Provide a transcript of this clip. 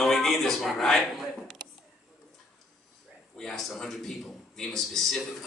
We need this one, right? We asked 100 people, name a specific